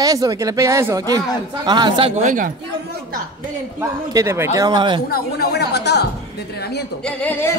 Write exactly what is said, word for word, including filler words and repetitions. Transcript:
Eso, que le pega eso aquí. Ajá, al saco, venga. Quite, pues, que vamos a ver. Una, una buena patada de entrenamiento.